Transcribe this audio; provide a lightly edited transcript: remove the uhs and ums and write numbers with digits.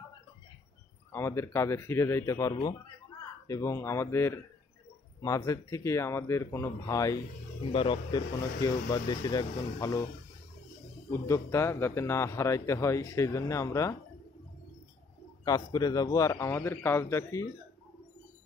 আমাদের কাজে ফিরে যাইতে পারবো এবং আমাদের মাঝের থেকে আমাদের কোনো ভাই কিংবা রক্তের কোনো কেউ বা দেশের একজন ভালো উদ্যোক্তা যাতে না হারাইতে হয়, সেই জন্যে আমরা কাজ করে যাব। আর আমাদের কাজটা কি?